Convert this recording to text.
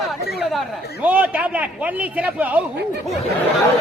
No tablet, only syrup.